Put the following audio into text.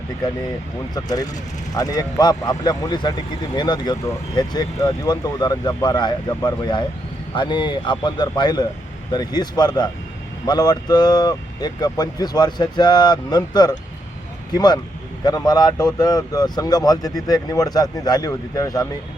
ठिकाणी उंच करेल. आणि एक बाप आपल्या मुलीसाठी किती मेहनत घेतो ह्याचे एक जिवंत उदाहरण जब्बार आहे, जब्बारभाई आहे. आणि आपण जर पाहिलं तर ही स्पर्धा मला वाटतं एक 25 वर्षाच्या नंतर किमान, कारण मला आठवतं संगम हॉलच्या तिथे एक निवड चाचणी झाली होती, त्यावेळेस आम्ही.